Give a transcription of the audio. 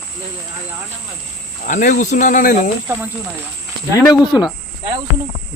అనే కూర్చున్నానా నేను? మంచిగా ఉన్నది. నేనే కూర్చున్నా. ఎలా కూర్చున్నావు?